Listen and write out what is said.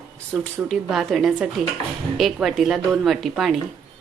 सुटसुटीत भात होण्यासाठी 1 वाटीला 2 वाटी पाणी.